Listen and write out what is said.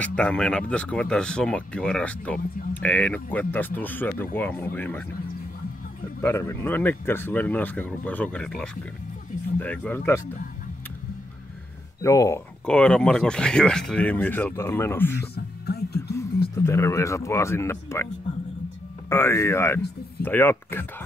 Tää meinaa, pitäisikö vetää se somakki varastoon? Ei nyt kun et taas tullut syötyä kuin aamulla viimeksi. Niin et tarvinnut. Noin nikkersi vedin äsken, kun rupeaa sokerit laskee. Eiköhän se tästä. Joo, Koira Markos live-striimi sieltä on menossa. Mutta terveiset vaan sinne päin. Ai ai, mutta jatketaan.